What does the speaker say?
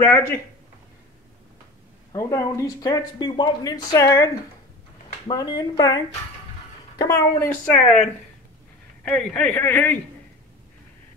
Roger. Hold on, these cats be wanting inside. Money in the bank. Come on inside. Hey, hey, hey, hey.